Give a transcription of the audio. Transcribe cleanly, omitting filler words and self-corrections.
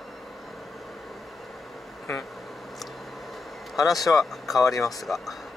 話は変わりますが。